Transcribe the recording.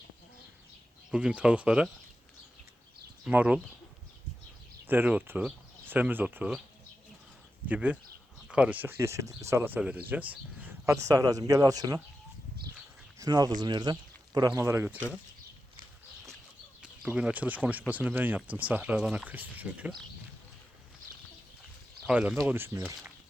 Bugün tavuklara marul, dereotu, semizotu gibi karışık yeşillik bir salata vereceğiz. Hadi Sahracığım, gel al şunu. Şunu al kızım yerden. Brahmalara götürelim. Bugün açılış konuşmasını ben yaptım. Sahra bana küstü çünkü. Halen de konuşmuyor.